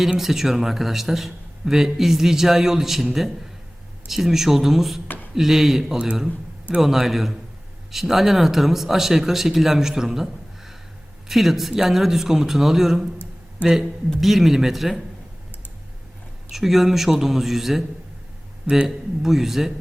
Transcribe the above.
Elimi seçiyorum arkadaşlar ve izleyeceği yol içinde çizmiş olduğumuz L'yi alıyorum ve onaylıyorum. Şimdi alyan anahtarımız aşağı yukarı şekillenmiş durumda. Fillet yani radius komutunu alıyorum ve 1 milimetre şu görmüş olduğumuz yüze ve bu yüze.